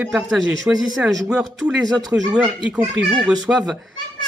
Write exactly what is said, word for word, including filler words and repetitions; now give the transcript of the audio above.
Partagez. Choisissez un joueur, tous les autres joueurs, y compris vous, reçoivent.